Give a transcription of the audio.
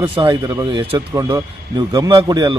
ಸಹ ಇದರ ಬಗ್ಗೆ ಎಚ್ಚೆತ್ಕೊಂಡು ನೀವು ಗಮನ ಕೊಡಿ ಅಲ್ಲಿ.